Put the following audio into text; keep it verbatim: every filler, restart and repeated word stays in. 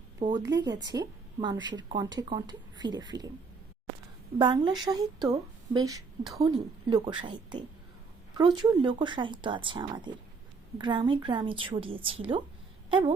বদলে গেছে মানুষের কণ্ঠে কণ্ঠে ফিরে ফিরে। বাংলা সাহিত্য বেশ ধনী লোকসাহিত্যে। প্রচুর লোকসাহিত্য আছে আমাদের, গ্রামে গ্রামে ছড়িয়েছিল এবং।